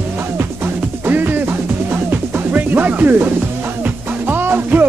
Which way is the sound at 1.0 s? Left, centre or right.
Right.